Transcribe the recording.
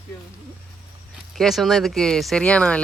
கேசவன் தான் இதுக்கு சரியான ஆள்.